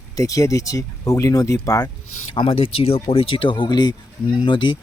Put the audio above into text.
দেখিয়ে দিচ্ছি হুগলি নদী পাড়, আমাদের চিরপরিচিত হুগলি নদী।